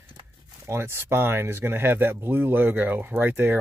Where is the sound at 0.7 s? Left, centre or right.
Right.